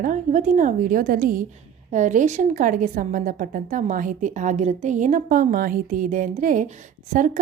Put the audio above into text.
ಇವತ್ತಿನ ವಿಡಿಯೋದಲ್ಲಿ ರೇಷನ್ ಕಾರ್ಡ್ಗೆ ಸಂಬಂಧಪಟ್ಟಂಥ ಮಾಹಿತಿ ಆಗಿರುತ್ತೆ. ಏನಪ್ಪ ಮಾಹಿತಿ ಇದೆ ಅಂದರೆ, ಸರ್ಕಾರ.